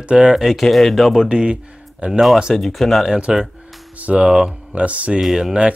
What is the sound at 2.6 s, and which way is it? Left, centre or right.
Speech, centre.